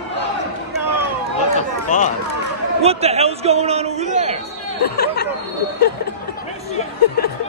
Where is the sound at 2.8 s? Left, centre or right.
Centre.